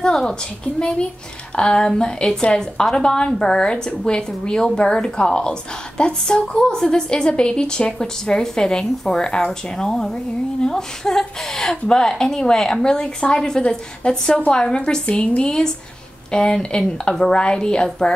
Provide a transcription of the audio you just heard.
A little chicken maybe. It says Audubon birds with real bird calls. That's so cool. So this is a baby chick, which is very fitting for our channel over here, you know. But anyway, I'm really excited for this. That's so cool. I remember seeing these and in a variety of birds.